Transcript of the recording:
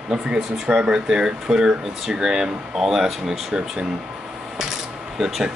Don't forget to subscribe right there. Twitter, Instagram, all that's in the description. Go check